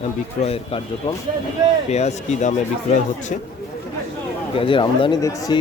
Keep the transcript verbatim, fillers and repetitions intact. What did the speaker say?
বিক্রয়ের কার্যক্রম, পেঁয়াজ কি দামে বিক্রয় হচ্ছে, পেঁয়াজের আমদানি দেখছি।